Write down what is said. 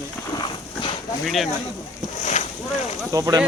Medium आहे. चोपड्या.